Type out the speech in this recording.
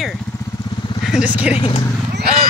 Here. I'm just kidding. Oh.